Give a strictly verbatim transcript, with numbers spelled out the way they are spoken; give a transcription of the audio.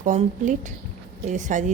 Complete. এই সাজিয়ে।